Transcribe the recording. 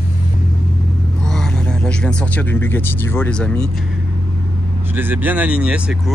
Oh là là, là je viens de sortir d'une Bugatti Divo les amis. Je les ai bien alignés, c'est cool.